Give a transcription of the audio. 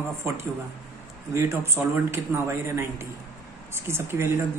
होगा? 40 होगा। Weight of solvent कितना होगा? ये 90। इसकी सबकी वैल्यू रख।